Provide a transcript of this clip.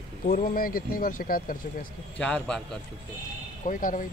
पूर्व में कितनी बार शिकायत कर चुके हैं इसकी? 4 बार कर चुके हैं। कोई कार्रवाई?